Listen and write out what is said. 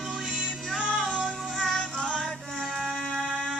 We've known will have our back.